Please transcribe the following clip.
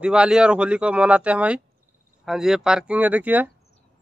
दिवाली और होली को मनाते हैं भाई। हाँ जी, ये पार्किंग है देखिए।